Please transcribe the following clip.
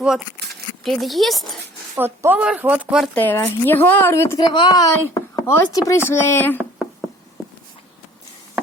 Вот під'їзд, от поверх, от квартира. Єгор, відкривай! Гості прийшли.